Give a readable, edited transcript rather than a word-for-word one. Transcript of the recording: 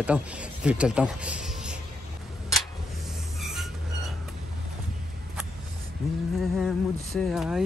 हूँ, फिर चलता हूँ। मिलने है मुझसे आई।